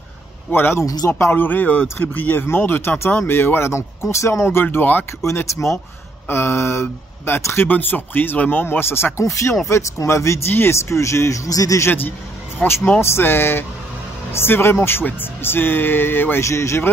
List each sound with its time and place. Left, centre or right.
0.5 s speech: left
0.8 s speech: left
1.3 s speech: left
3.7 s speech: left
4.6 s speech: left
5.2 s speech: left
9.2 s speech: left
11.4 s speech: left
12.6 s speech: centre
13.0 s speech: left
16.4 s speech: left